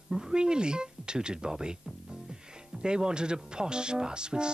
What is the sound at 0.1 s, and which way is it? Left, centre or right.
Speech, centre.